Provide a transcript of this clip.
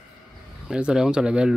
Eso le vamos a ver.